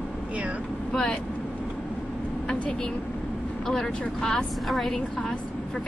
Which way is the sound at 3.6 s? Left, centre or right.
Centre.